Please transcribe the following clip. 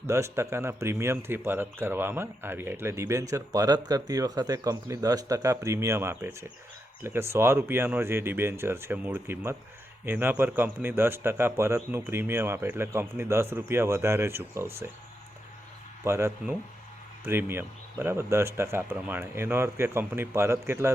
10 ટકાના પ્રીમિયમથી પરત કરવામાં આવ્યા. એટલે ડિબેન્ચર પરત કરતી વખતે કંપની 10% પ્રીમિયમ આપે છે. એટલે કે 100 રૂપિયાનો જે ડિબેન્ચર છે મૂળ કિંમત, એના પર કંપની 10% પરતનું પ્રીમિયમ આપે, એટલે કંપની 10 રૂપિયા વધારે ચૂકવશે પરતનું પ્રીમિયમ, બરાબર, 10% પ્રમાણે. એનો અર્થ કે કંપની પરત કેટલા